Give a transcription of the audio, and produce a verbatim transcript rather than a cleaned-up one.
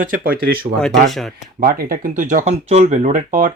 হচ্ছে পঁয়ত্রিশ ওয়াট। পঁয়ত্রিশ ওয়াট। বাট এটা কিন্তু যখন চলবে, লোডেড পাওয়ার।